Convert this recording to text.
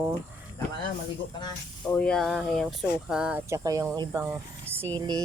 Tama na, maligo ka na. Oya, yung suha, at saka yung ibang sili.